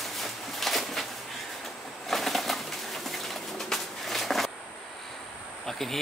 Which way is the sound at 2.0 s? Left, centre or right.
Centre.